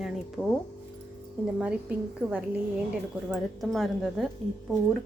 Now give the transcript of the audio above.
பூ இந்த மாதிரி பிங்க்கு வரலையேன்ட்டு எனக்கு ஒரு வருத்தமாக இருந்தது. இப்போ ஊருக்கு.